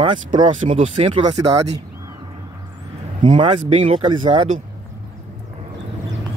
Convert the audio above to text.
Mais próximo do centro da cidade, mais bem localizado.